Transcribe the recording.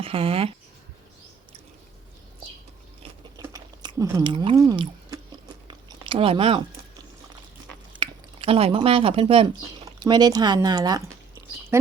คะ อร่อยมาก อร่อยมากๆค่ะเพื่อนๆ ไม่ได้ทานนานละ